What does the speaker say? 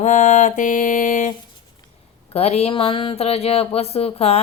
प्रभाते. करी मंत्र जप सुखा.